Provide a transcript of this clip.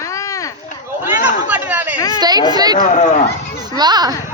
Straight straight வா.